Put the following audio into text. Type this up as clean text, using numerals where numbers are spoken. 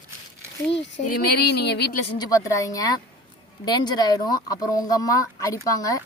இதுமாரி நீங்கள் வீட்டில் செஞ்சு பார்த்துடாதீங்க, டேஞ்சர் ஆகிடும். அப்புறம் உங்கள் அம்மா அடிப்பாங்க.